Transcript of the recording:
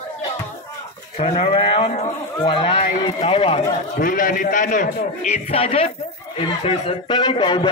Turn around, walay tawag. Bola ni Tano. It's a jud. Enters a third.